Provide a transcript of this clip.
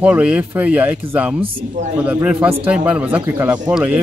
Hall yefe ya exams for the very first time, bana baza kwikala ku hall.